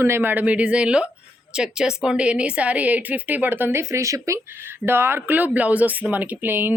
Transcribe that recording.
ఉన్నాయి మేడం ఈ డిజైన్లో, చెక్ చేసుకోండి. ఎనీ శారీ 850 పడుతుంది, ఫ్రీ షిప్పింగ్. డార్క్లో బ్లౌజ్ వస్తుంది మనకి ప్లెయిన్.